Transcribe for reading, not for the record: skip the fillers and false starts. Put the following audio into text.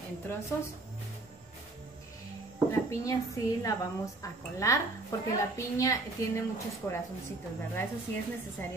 En trozos. La piña sí la vamos a colar porque la piña tiene muchos corazoncitos, ¿verdad? Eso sí es necesario.